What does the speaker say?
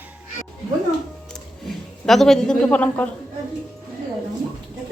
দাদু ভাই দিদুনকে প্রণাম কর।